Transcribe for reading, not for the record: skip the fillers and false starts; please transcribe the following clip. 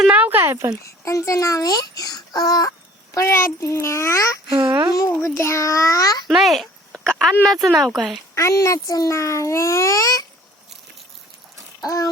नाव काय पण? त्यांचं नाव आहे प्रज्ञा. मुग्धा. नाही, अण्णाचं नाव काय? अण्णाचं नाव आहे.